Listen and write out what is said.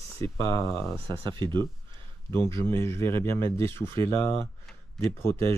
C'est pas ça, ça fait deux. Donc je verrai bien mettre des soufflets là, des protèges.